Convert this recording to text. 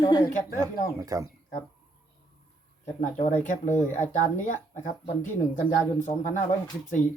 จอได้แคปเด้อพี่น้อง นะครับ ครับ แคปหน้าจอได้แคปเลย อาจารย์เนี้ยนะครับ วันที่ 1 กันยายน 2564